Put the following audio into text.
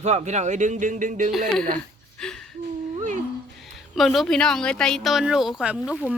พร้อมพี่น้องเอ้ย ดึงดึงดึงดึงเลยนี่นะ เบิ่งดูพี่น้องเอ้ย ตาอีต้นลูกข่อย เบิ่งดูผู้